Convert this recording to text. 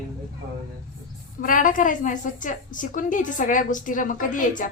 राडा करायचा नाही, स्वच्छ शिकून घ्यायची सगळ्या गोष्टी. मग कधी यायच्या?